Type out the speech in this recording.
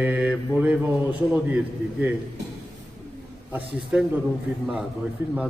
Volevo solo dirti che assistendo ad un filmato, il filmato